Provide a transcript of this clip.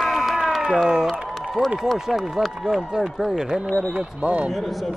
So 44 seconds left to go in third period. Henryetta gets the ball.